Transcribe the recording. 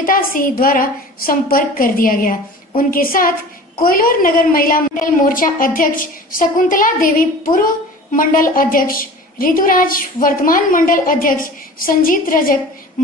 श्वेता सिंह द्वारा संपर्क कर दिया गया। उनके साथ कोइलवर नगर महिला मंडल मोर्चा अध्यक्ष शकुंतला देवी, पूर्व मंडल अध्यक्ष ऋतुराज, वर्तमान मंडल अध्यक्ष संजीत रजक,